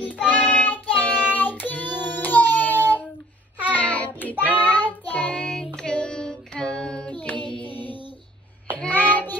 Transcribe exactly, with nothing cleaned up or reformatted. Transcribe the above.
Birthday to you. Happy birthday to Cody. Happy.